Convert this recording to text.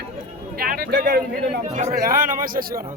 నమస్తే శివ.